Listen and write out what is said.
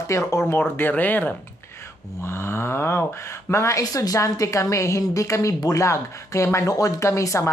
Or murderer. Wow! Mga estudyante kami, hindi kami bulag. Kaya manood kami sa